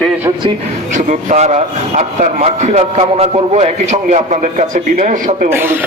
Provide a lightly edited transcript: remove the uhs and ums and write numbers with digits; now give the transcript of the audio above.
এসেছি, শুধু তার আত্মার মাগফিরাত কামনা করব। একই সঙ্গে আপনাদের কাছে বিনয়ের সাথে অনুরোধ।